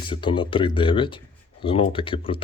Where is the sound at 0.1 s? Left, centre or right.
Centre.